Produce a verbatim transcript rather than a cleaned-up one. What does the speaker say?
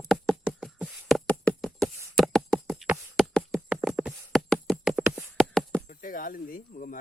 రొట్టె కాలింది.